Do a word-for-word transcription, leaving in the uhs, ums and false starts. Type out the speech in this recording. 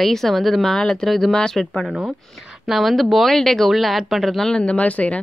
ரைஸை வந்து இது மேலே திரும்ப இது மேலே ஸ்ப்ரெட் பண்ணணும். நான் வந்து பாயில்டு எக்கை உள்ளே ஆட் பண்ணுறதுனால நான் இந்த மாதிரி செய்கிறேன்.